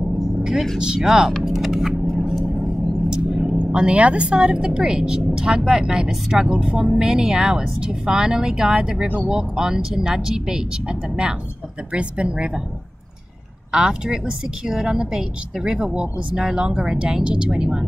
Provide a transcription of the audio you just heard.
Good job. On the other side of the bridge, Tugboat Mavis struggled for many hours to finally guide the Riverwalk on to Nudgee Beach at the mouth of the Brisbane River. After it was secured on the beach, the Riverwalk was no longer a danger to anyone.